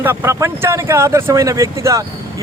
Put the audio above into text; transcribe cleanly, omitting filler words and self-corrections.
ప్రపంచానికి ఆదర్శమైన వ్యక్తిగా.